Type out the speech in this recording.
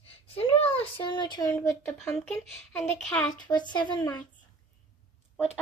Cinderella soon returned with the pumpkin and the cat with 7 mice. What